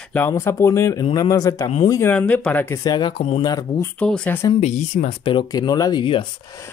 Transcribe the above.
La vamos a poner en una maceta muy grande para que se haga como un arbusto. Se hacen bellísimas, pero que no la dividas.